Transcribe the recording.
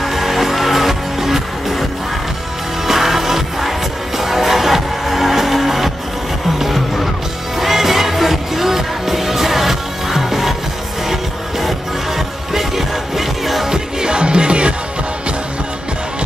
Whenever you let me down, pick it up, pick it up, pick it up, pick it up.